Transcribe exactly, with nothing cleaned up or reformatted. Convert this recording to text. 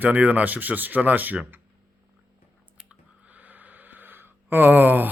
jedenaście przez czternaście. O.